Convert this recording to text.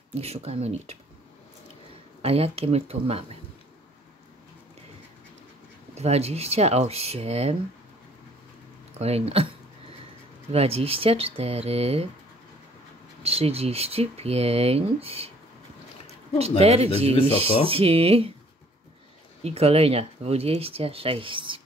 I szukamy liczb. A jakie my tu mamy? 28, kolejna, 24, 35, No, na razie dość wysoko. 40 i kolejna 26.